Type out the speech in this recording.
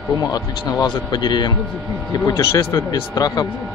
Пума отлично лазает по деревьям и путешествует без страха.